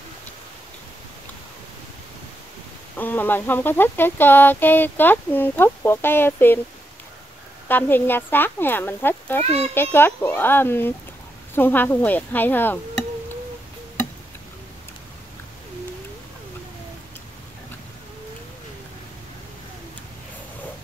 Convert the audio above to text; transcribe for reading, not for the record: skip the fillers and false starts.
Mà mình không có thích cái kết thúc của cái phim Tam Thiên Nha Sát nha, mình thích cái kết của Xuân Hoa Thu Nguyệt hay hơn.